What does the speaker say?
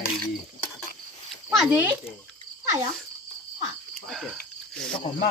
Quả gì? Quả gì? Quả.